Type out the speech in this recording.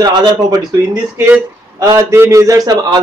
Other properties. So in this case, they measure some